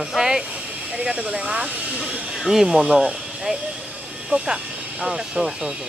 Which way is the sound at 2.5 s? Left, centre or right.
Centre.